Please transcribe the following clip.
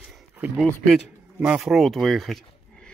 Хоть бы успеть на оффроуд выехать.